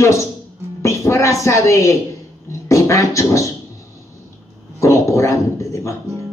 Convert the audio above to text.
Los disfraza de machos, como por arte de magia.